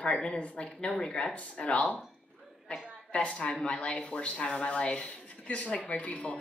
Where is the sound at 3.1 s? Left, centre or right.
Left.